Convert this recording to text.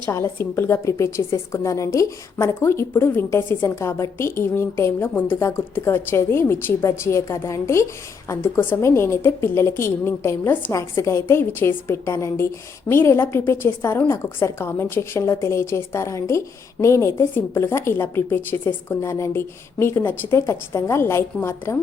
చాలా సింపుల్గా ప్రిపేర్ చేసేసుకున్నానండి. మనకు ఇప్పుడు వింటర్ సీజన్ కాబట్టి ఈవినింగ్ టైంలో ముందుగా గుర్తుగా వచ్చేది మిర్చి బజ్జీయే కదా అండి. అందుకోసమే నేనైతే పిల్లలకి ఈవినింగ్ టైంలో స్నాక్స్గా అయితే ఇవి చేసి పెట్టానండి. మీరు ఎలా ప్రిపేర్ చేస్తారో నాకు ఒకసారి కామెంట్ సెక్షన్లో తెలియజేస్తారా అండి. నేనైతే సింపుల్గా ఇలా ప్రిపేర్ చేసేసుకున్నానండి. మీకు నచ్చితే ఖచ్చితంగా లైక్ మాత్రం.